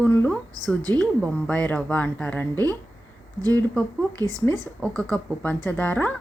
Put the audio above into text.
స్పూన్లు సుజీ బొంబాయి రవ్వ అంటారండి. జీడిపప్పు, కిస్మిస్, 1 కప్పు పంచదార.